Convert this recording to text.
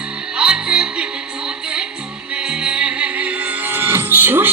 কাটে দিন গুনে গুনে।